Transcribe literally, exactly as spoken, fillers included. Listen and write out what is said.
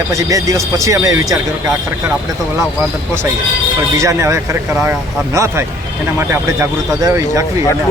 પછી બે દિવસ પછી અમે વિચાર કર્યો કે આ ખરેખર આપણે તો ઓલા વાંધો પોસાઈએ, પણ બીજાને હવે ખરેખર આ આ ન થાય એના માટે આપણે જાગૃતતા રાખવી અને.